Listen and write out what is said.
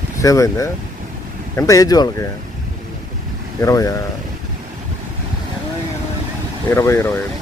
Save అయిందా? ఎంత age వాళ్ళకి? 20, 20, 25.